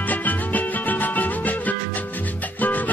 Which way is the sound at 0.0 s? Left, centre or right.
Left.